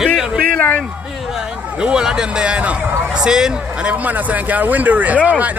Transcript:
Beeline. The whole of them there, you know. Seeing, and every man saying can win the race. Yo. Right.